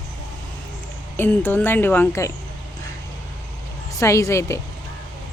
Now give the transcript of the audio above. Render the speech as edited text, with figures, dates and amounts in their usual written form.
ఇంత ఉందండి వంకాయ సైజ్ అయితే.